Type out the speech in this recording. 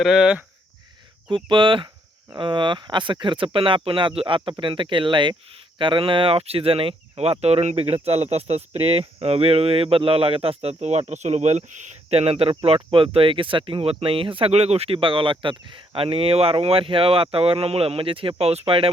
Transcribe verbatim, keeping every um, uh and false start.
तर खूप अ, असा खर्च पण आपण आज आतापर्यंत केलेला आहे, कारण ऑफ सीझन आहे, वातावरण बिघडत चालत असतात, स्प्रे वेळोवेळी बदलावं लागत असतात, वॉटर सोलुबल, त्यानंतर प्लॉट पळतो आहे की सेटिंग होत नाही, ह्या सगळ्या गोष्टी बघावं लागतात. आणि वारंवार ह्या वातावरणामुळं म्हणजेच हे पाऊस पडल्या.